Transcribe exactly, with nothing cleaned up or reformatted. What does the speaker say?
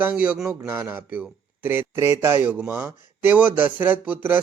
યોગનું જ્ઞાન આપ્યું. ત્રેતા યુગમાં તેઓ દશરથ પુત્ર.